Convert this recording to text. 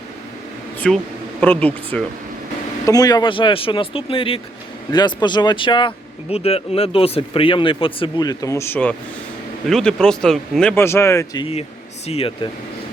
цю продукцію. Тому я вважаю, що наступний рік для споживача буде не досить приємний по цибулі, тому що люди просто не бажають її сіяти.